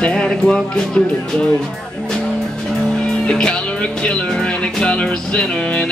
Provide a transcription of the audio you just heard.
Static walking through the door. They call her a killer and they call her a sinner and.